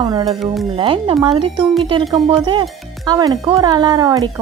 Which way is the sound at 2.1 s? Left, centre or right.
Centre.